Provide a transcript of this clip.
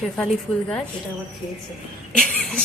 শেফালি ফুল গাছ। এটা আবার খেয়েছে।